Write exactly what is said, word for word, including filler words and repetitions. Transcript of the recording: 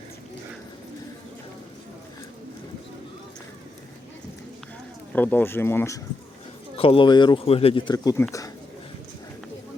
Продовжуємо наш коловий рух у вигляді трикутника.